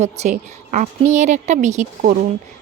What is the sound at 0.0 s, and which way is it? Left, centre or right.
A woman's voice, right.